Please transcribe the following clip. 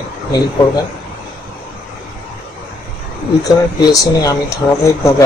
Mail করবেন। উইকনের PLC নিয়ে আমি ধারাবাহিকভাবে।